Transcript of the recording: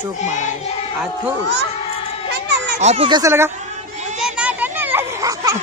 चोक मारा है आज तो। आपको कैसा लगा? मुझे ना ठंडा लग रहा है।